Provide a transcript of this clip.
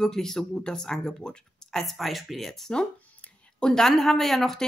Wirklich so gut, das Angebot. Als Beispiel jetzt, ne? Und dann haben wir ja noch den